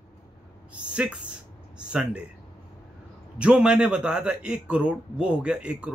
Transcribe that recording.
6 Sunday जो मैंने बताया था 1 करोड़, वो हो गया 1 करोड़।